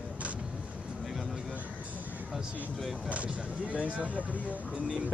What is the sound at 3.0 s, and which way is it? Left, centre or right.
Speech, right.